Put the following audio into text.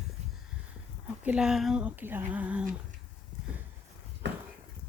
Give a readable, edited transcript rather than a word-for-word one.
Okay lang, okay lang.